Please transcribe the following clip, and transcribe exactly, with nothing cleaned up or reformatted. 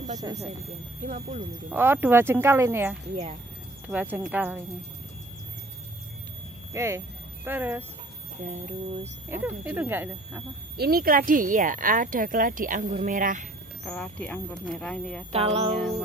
empat puluh sentian, lima puluh mungkin. Oh, dua jengkal ini ya? Iya. Dua jengkal ini. Oke, terus. Terus itu itu enggak itu apa? Ini keladi ya, ada keladi anggur merah. Keladi anggur merah ini ya. Kalau